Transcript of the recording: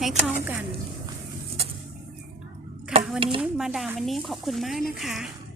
ให้เข้ากัน ค่ะ วันนี้มาดามวันนี้ขอบคุณมากนะคะ